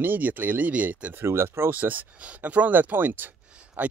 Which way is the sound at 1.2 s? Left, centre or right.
Right.